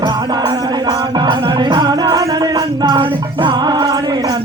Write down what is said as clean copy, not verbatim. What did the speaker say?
நானே நானே நானே நானே நானே நானே.